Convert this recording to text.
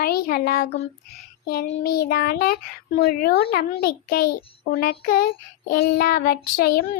வழிகளாகும். என் மீதான முழு நம்பிக்கை உனக்கு எல்லாவற்றையும்.